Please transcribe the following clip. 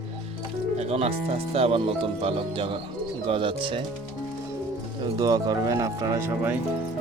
এখন আস্তে আস্তে আবার নতুন পালক গজাচ্ছে। তো দোয়া করবেন আপনারা সবাই।